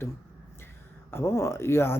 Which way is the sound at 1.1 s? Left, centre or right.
Left.